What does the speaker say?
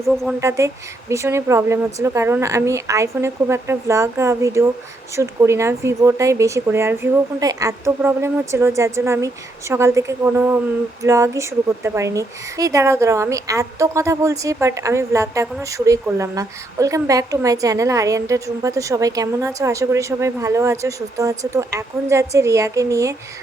Vivo ফোনটাতে ভীষণই problem হচ্ছিলো, কারণ আমি আইফোনে খুব একটা vlog video shoot করি না, ভিভোটাই বেশি করি। আর ভিভো ফোনটায় এত প্রবলেম হচ্ছিলো যার জন্য আমি সকাল থেকে কোনো ভ্লগই শুরু করতে পারিনি। এই দাঁড়াও দাঁড়াও, আমি এত কথা বলছি বাট আমি ভ্লগটা এখনও শুরুই করলাম না। Welcome back to my channel Aryan Tumpa. তো সবাই কেমন আছো? আশা করি সবাই ভালো আছো, সুস্থ আছো। তো এখন যাচ্ছে রিয়াকে নিয়ে।